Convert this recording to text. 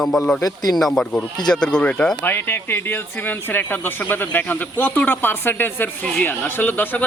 নম্বর লটে 3 নাম্বার গরু, কি জাতের গরু এটা? ভাই এটা একটা এডিএল সিমেন্সের একটা দর্শক ভাইদের দেখান যে কতটা পার্সেন্টেজের ফ্রিজিয়ান। আসলে দর্শক।